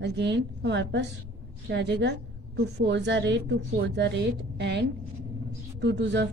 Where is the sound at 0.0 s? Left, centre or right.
Right.